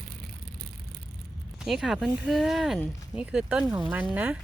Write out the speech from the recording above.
นี่ค่ะเพื่อนๆ นี่คือต้นของมันนะ